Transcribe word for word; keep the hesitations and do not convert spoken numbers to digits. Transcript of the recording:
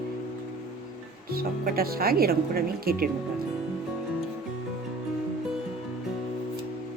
সব কটা শাক এরকম করে আমি কেটে নেবো।